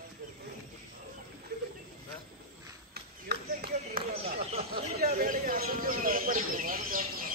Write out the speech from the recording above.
பூஜா வேலையை.